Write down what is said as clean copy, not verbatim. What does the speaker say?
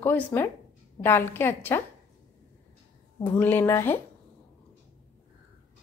को इसमें डाल के अच्छा भून लेना है।